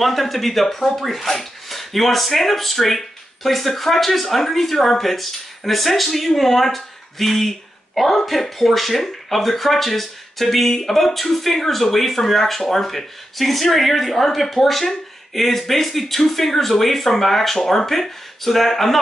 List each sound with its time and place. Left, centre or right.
0.0 s speech: centre